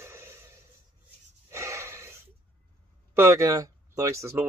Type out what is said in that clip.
Burger, nice, there's normally